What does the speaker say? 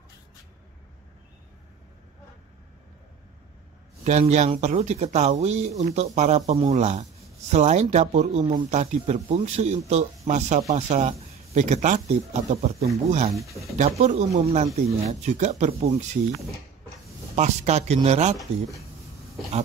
Dan yang perlu diketahui untuk para pemula, selain dapur umum tadi berfungsi untuk masa-masa vegetatif atau pertumbuhan, dapur umum nantinya juga berfungsi pasca generatif.